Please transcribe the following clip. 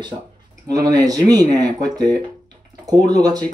した。もうでもね、地味にね、こうやって、コールド勝ち。